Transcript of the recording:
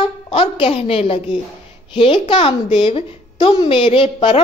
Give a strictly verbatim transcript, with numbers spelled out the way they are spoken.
और कहने लगे, हे कामदेव, तुम मेरे परम।